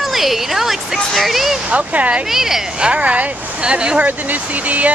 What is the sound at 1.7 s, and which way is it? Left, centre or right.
Speech, right.